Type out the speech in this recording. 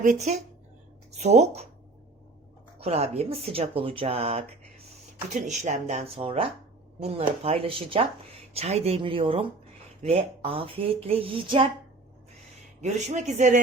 Şerbeti soğuk, kurabiyemiz sıcak olacak. Bütün işlemden sonra bunları paylaşacağım. Çay demliyorum ve afiyetle yiyeceğim. Görüşmek üzere.